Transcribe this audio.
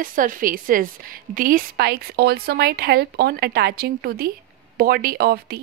Surfaces. These spikes also might help on attaching to the body of the